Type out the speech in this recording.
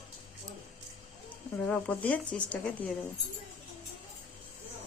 এভাবে ওপর দিয়ে চিজটাকে দিয়ে দেবো।